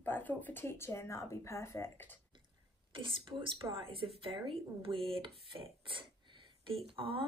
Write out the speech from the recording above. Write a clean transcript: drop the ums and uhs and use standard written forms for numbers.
But I thought for teaching that'll be perfect. This sports bra is a very weird fit. The arm